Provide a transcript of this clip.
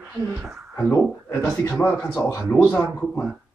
Hallo. Hallo, das ist die Kamera, kannst du auch Hallo sagen? Guck mal.